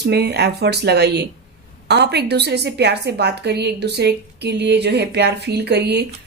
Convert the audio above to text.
में एफर्ट्स लगाइए। आप एक दूसरे से प्यार से बात करिए, एक दूसरे के लिए जो है प्यार फील करिए।